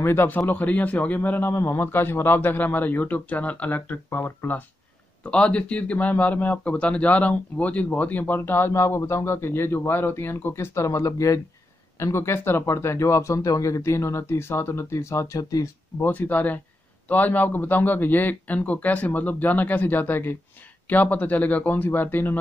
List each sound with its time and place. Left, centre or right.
0.0 s speech: left
1.5 s speech: left
5.2 s speech: centre; by 12.4 s left
12.4 s speech: left
16.0 s speech: left